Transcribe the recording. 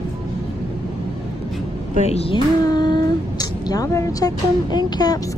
But yeah, y'all better check them end caps.